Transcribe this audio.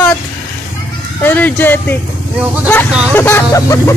Energetic. Ayoko na tao.